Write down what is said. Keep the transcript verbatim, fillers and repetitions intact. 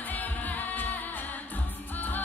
Amen.